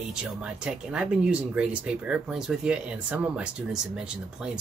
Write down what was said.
HL Mod Tech, and I've been using Greatest Paper Airplanes with you, and some of my students have mentioned the planes.